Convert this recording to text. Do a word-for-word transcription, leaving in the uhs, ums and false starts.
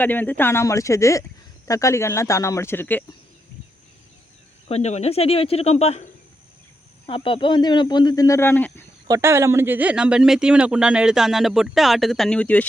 தக்காளி வந்து தானாக முளைச்சது. தக்காளி கன்லாம் தானாக முளைச்சிருக்கு. கொஞ்சம் கொஞ்சம் செடி வச்சுருக்கோம்ப்பா. அப்பப்போ வந்து இவனை பூந்து தின்னுறானுங்க. கொட்டா வேலை முடிஞ்சது. நம்ம இனிமேல் தீவன குண்டான எடுத்து அந்தாண்ட போட்டுட்டு ஆட்டுக்கு தண்ணி ஊற்றி வச்சு.